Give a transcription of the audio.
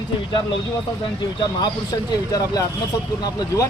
विचार, लहुजी वस्ताद यांचे विचार, महापुरुषांचे विचार आपल्या आत्मसात करून आपलं जीवन.